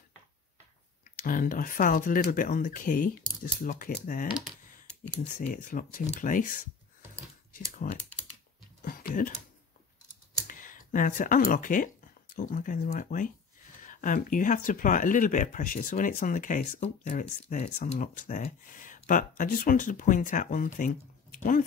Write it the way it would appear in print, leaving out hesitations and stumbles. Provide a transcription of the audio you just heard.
And I filed a little bit on the key, just lock it there. You can see it's locked in place, which is quite good. Now to unlock it, oh, am I going the right way? You have to apply a little bit of pressure. So when it's on the case, oh, there it's unlocked there. But I just wanted to point out one thing. One